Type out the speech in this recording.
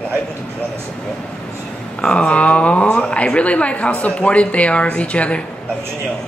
라이브도 불안했었고요. Oh, I really like how supportive they are of each other. 남준이 형.